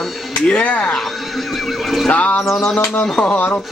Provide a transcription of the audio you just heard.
Yeah! Nah, no, no, no, no, no. I don't.